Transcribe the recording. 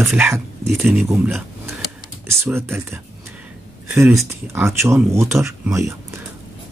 في الحجم. دي تاني جملة. الصورة التالتة، thirsty عطشان، water مية.